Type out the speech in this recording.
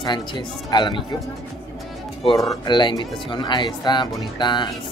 Sánchez Alamillo por la invitación a esta bonita